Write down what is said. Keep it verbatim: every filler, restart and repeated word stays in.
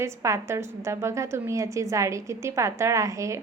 तेच पातळसुद्धा बघा तुम्ही, याची जाडी किती पातळ आहे.